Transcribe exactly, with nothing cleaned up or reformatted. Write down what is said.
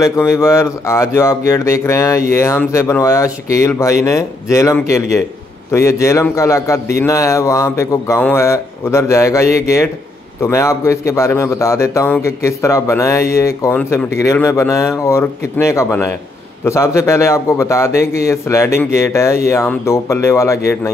वालेकुम व्यूअर्स, आज जो आप गेट देख रहे हैं ये हमसे बनवाया शकील भाई ने झेलम के लिए। तो ये झेलम का इलाका दीना है, वहाँ पे कोई गांव है, उधर जाएगा ये गेट। तो मैं आपको इसके बारे में बता देता हूँ कि किस तरह बना है ये, कौन से मटेरियल में बना है और कितने का बना है। तो सबसे पहले आपको बता दें कि ये स्लाइडिंग गेट है, ये आम दो पल्ले वाला गेट नहीं।